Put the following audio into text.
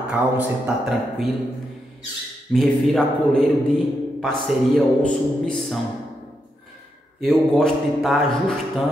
Calmo, se ele está tranquilo. Me refiro a coleiro de parceria ou submissão. Eu gosto de estar ajustando.